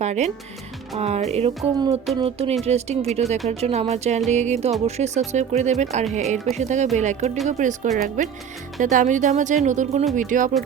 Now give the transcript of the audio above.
পারেন। আর এরকম নতুন নতুন ইন্টারেস্টিং ভিডিও দেখার জন্য আমার চ্যানেলটিকে কিন্তু অবশ্যই সাবস্ক্রাইব করে দেবেন। আর হ্যাঁ, এর পাশে থাকা বেল আইকনটিকেও প্রেস করে রাখবেন, যাতে আমি যদি আমার চ্যানেলে নতুন কোনো ভিডিও আপলোড